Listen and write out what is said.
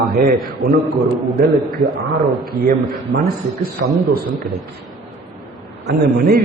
உனக்கு ஒரு உடலுக்கு ஆரோக்கியம், மனசுக்கு சந்தோஷம் கிடைக்கும். அந்த மனைவி.